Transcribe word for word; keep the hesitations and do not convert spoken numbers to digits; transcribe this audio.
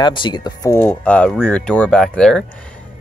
So you get the full uh, rear door back there.